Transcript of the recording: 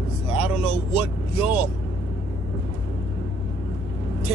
So I don't know what your